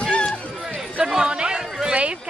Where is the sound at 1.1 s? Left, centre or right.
Right.